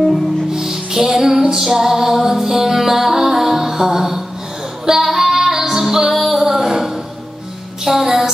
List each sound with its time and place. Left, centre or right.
0.5 s music: centre
6.4 s a sound: centre
7.8 s music: centre